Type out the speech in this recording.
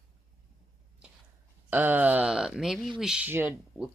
Maybe we should look